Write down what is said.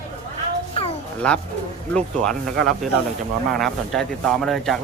รับลูกสวนแล้วก็รับซื้อดาวเรืองจำนวนมากนะครับ สนใจติดต่อมาเลยจาก